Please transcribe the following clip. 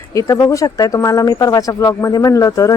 इथं बघू शकताय, तुम्हाला मी परवाच्या ब्लॉगमध्ये म्हणलं होतं.